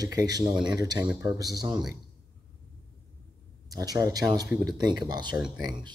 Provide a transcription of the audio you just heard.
Educational and entertainment purposes only. I try to challenge people to think about certain things.